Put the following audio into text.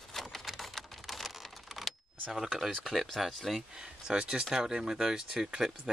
Let's have a look at those clips actually. So it's just held in with those two clips there.